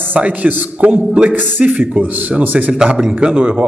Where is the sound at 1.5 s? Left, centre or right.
Right.